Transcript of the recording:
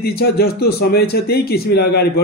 छ, जस्तो समय छ, त्यही किसिमले अगाडि।